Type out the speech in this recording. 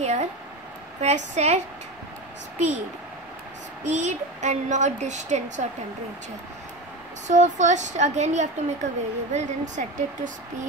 Here, press set speed and not distance or temperature. So first again you have to make a variable, then set it to speed.